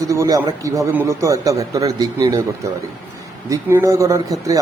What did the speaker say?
যদি বলি আমরা কিভাবে মূলত একটা ভেক্টরের দিক নির্ণয় করতে পারি, দিক নির্ণয় করার ক্ষেত্রে।